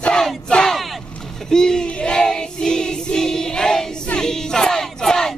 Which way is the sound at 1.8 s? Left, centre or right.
Centre.